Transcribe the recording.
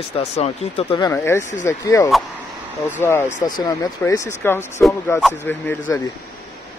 Estação aqui, então tá vendo? Esses aqui, ó, é os estacionamentos para esses carros que são alugados, esses vermelhos ali.